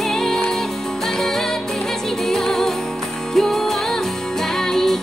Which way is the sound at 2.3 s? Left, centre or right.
Centre.